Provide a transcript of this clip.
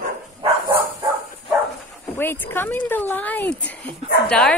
Wait, come in the light. It's dark.